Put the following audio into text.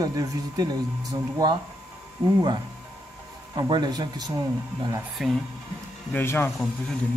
De visiter les endroits où on voit les gens qui sont dans la faim, les gens qui ont besoin de.